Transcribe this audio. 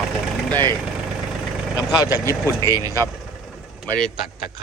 ผมได้ นำเข้าจากญี่ปุ่นเองนะครับ ไม่ได้ตัดจาก